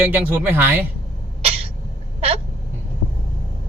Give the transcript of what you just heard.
ยังสูตรไม่หาย ฮะ